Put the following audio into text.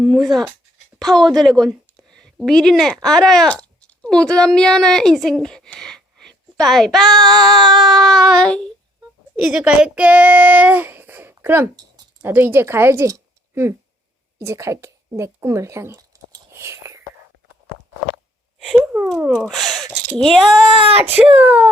무사 파워 드래곤 미리네 알아야 모두 다 미안해 인생. 바이바이. 이제 갈게. 그럼 나도 이제 가야지. 응, 이제 갈게. 내 꿈을 향해. 휴. 이야, 추.